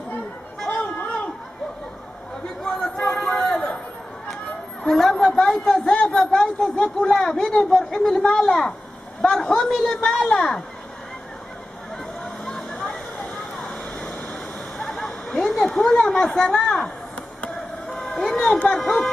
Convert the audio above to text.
כולם בבית הזה, בבית הזה כולם. הנה הם בורחים מלמעלה. ברחו מלמעלה. הנה כולם, 10. הנה הם ברחו.